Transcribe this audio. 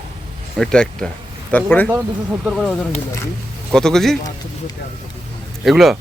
এটা একটা। তারপরে? ধরুন 270 করে ওজন হয়েছিল আর কি। কত কেজি এগুলো?